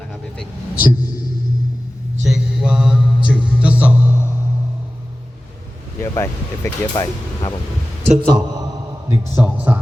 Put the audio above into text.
นะครับเอฟเฟกต์ Two check one two ทดสอบ เยอะไปเอฟเฟกต์เยอะไปครับผม ทดสอบหนึ่งสองสาม